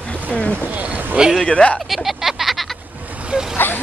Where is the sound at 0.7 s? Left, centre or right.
Right.